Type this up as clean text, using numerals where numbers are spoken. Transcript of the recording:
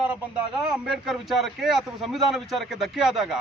ಬಂದಾಗ ಅಂಬೇಡ್ಕರ್ ವಿಚಾರಕ್ಕೆ ಅಥವಾ ಸಂವಿಧಾನ ವಿಚಾರಕ್ಕೆ ಧಕ್ಕೆ ಆದಾಗ.